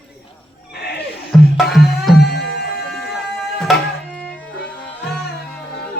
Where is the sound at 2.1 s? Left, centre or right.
Left.